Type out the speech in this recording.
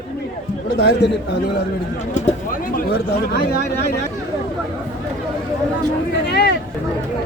ഇവിടെ 1500. നിങ്ങൾ അത് മേടിക്കും. വേറെ.